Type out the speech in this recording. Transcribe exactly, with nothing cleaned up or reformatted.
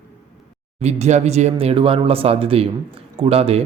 വിദ്യാവിജയം നേടുവാനുള്ള സാധ്യതയും കൂടാതെ.